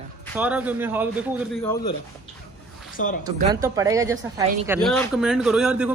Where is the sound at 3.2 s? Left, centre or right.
Centre.